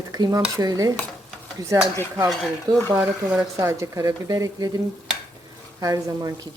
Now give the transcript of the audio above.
Kıymam şöyle güzelce kavruldu. Baharat olarak sadece karabiber ekledim. Her zamanki.